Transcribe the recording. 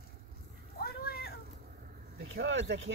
Why do I? Because I can't.